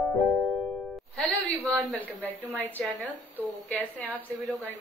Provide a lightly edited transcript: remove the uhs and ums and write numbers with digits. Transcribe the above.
Hello everyone, welcome back to my channel. तो कैसे हैं आप सभी लोग? आई